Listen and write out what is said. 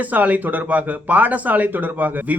சாலை தொடர்பாக, பாடசாலை தொடர்பாக.